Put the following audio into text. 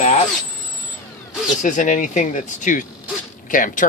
That. This isn't anything that's too... Okay, I'm turning.